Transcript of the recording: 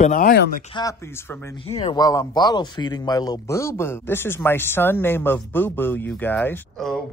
An eye on the Cappies from in here while I'm bottle feeding my little boo-boo. This is my son named of Boo Boo, you guys. Oh.